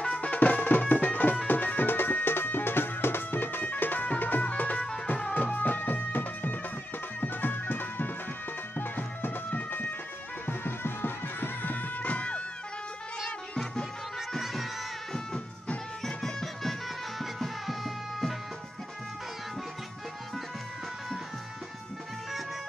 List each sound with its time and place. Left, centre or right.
0.0 s music: left
4.7 s music: centre
5.3 s music: left
10.4 s music: left
14.3 s music: centre
16.0 s music: centre